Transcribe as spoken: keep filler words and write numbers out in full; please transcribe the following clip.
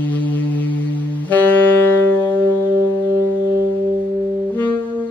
(no speech)